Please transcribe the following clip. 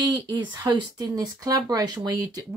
She is hosting this collaboration where you do,